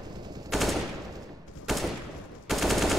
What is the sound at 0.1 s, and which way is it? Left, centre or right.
Machine gun, centre.